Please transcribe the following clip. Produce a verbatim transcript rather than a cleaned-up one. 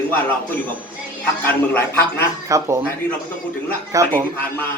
ถึงว่าเราก็อยู่กับพรรคการเมืองหลายพรรคนะ ครับผม แต่นี่เราไม่ต้องพูดถึงละ ครับผม อดีตที่ผ่านมา